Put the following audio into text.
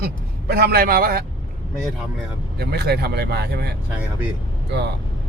ไปทำอะไรมาบ้างฮะ ไม่ได้ทำเลยครับ ยังไม่เคยทำอะไรมาใช่ไหมฮะ ใช่ครับพี่ ก็